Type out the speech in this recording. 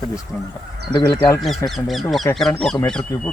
తీసుకున్నామంట. అంటే వీళ్ళ క్యాలిక్యులేషన్ ఎట్లుంటుంది అంటే ఒక ఎకరానికి 1 మీటర్ క్యూబ్.